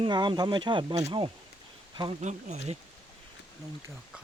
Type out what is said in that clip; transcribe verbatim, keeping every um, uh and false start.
งามธรรมชาติบ้านเฮา ทางน้ำไหล ลงจากเขา